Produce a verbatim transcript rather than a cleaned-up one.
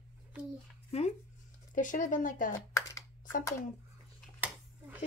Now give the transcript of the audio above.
Hmm? There should have been like a something.